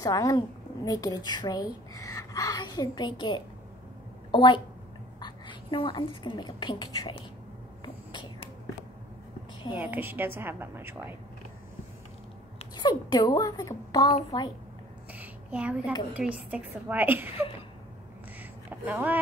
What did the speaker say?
So I'm gonna make it a tray. I should make it a white. You know what? I'm just gonna make a pink tray. Don't care. Okay. Yeah, because she doesn't have that much white. Yes, I do. I have like a ball of white. Yeah, we got 3 sticks of white. Don't know why.